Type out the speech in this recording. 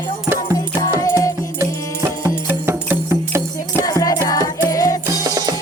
ทุกคนในใจที่มี 10 หน้ากระดาษ A4